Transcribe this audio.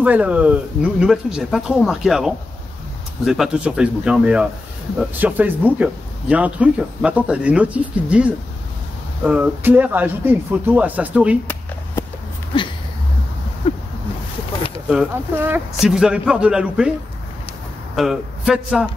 Nouvelle truc que j'avais pas trop remarqué avant. Vous n'êtes pas tous sur Facebook, hein, mais sur Facebook, il y a un truc, maintenant tu as des notifs qui te disent Claire a ajouté une photo à sa story. Si vous avez peur de la louper, faites ça.